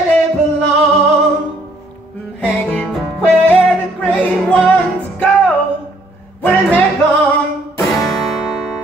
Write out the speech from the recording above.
They belong, hanging where the great ones go when they're gone.